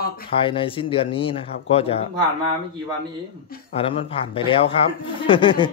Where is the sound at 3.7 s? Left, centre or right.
Centre.